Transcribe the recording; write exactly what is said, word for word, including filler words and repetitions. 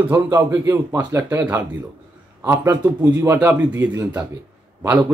ধরুন কাউকে কেউ পাঁচ লাখ টাকা ধার দিল, আপনার তো পুঁজি বাটা আপনি দিয়ে দিলেন তাকে, ভালো করে।